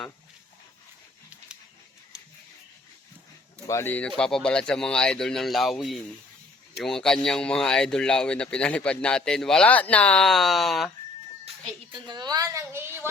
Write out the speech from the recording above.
Bali, nagpapabalat sa mga idol ng lawin. Yung kanyang mga idol lawin na pinalipad natin, wala na! Eh, ito na naman ang iiwan.